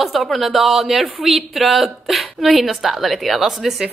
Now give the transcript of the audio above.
Start på den här dagen, jag är skittrött. Nu hinner jag städa lite grann, alltså det ser